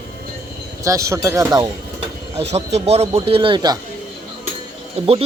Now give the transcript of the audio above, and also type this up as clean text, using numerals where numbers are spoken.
400 টাকা দাও। আর সবচেয়ে বড় বটি হলো এটা। এই বটি।